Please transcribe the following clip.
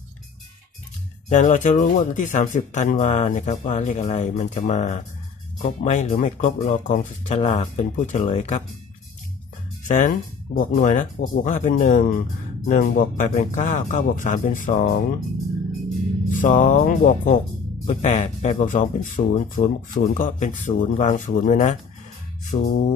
ดังนั้นเราจะรู้ว่าวันที่30ธันวานะครับว่าเลขอะไรมันจะมา ครบไหมหรือไม่ครบรอกองฉลากเป็นผู้เฉลยครับ แสนบวกหน่วยนะบวกบวก5เป็น1 1บวก8เป็น9 9บวก3เป็น2 2บวก6เป็น8 8บวก2เป็น0 0บวก0ก็เป็น0วาง0ไว้นะ